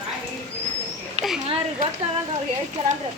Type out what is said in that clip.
ಹಾ ರೀ, ಗೊತ್ತಾಗಲ್ಲ ಅವ್ರಿಗೆ, ಹೇಳ್ತಾರಲ್ರಿ.